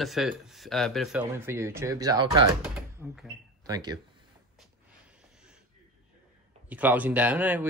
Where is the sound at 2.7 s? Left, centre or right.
Centre.